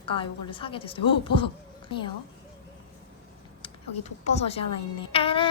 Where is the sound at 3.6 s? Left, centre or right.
Left.